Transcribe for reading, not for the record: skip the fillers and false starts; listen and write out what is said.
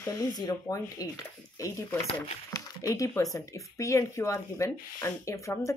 0.8, 80%. 80%. If P and Q are given, and from the